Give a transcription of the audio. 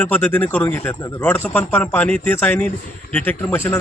पद्धतीने करून घेतात. रॉडचं पण पाणी तेच आहे आणि डिटेक्टर मशीन.